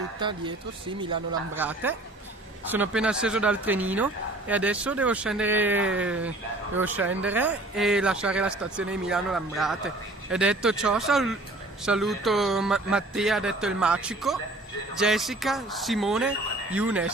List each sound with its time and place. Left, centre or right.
0.2 s speech: centre